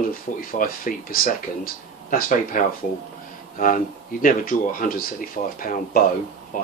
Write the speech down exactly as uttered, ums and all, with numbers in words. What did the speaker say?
forty-five feet per second. That's very powerful. Um, you'd never draw a hundred seventy-five pound bow by